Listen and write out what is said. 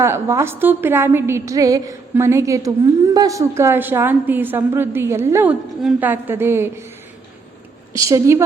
ವಾಸ್ತು pyramid ಇಟ್ಟರೆ ಮನೆಗೆ ತುಂಬ ಸುಖ, ಶಾಂತಿ, ಸಮೃದ್ಧಿ ಎಲ್ಲ ಉಂಟಾಗ್ತದೆ. ಶನಿವಾರ.